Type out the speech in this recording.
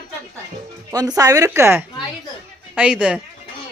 1,000ಕ್ಕ 5.